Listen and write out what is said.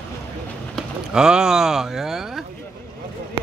يا.